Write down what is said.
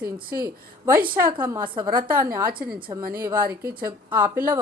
వైశాఖ మాస వ్రతాన్ని ఆచరించమని వారికి ఆ పిల్ల.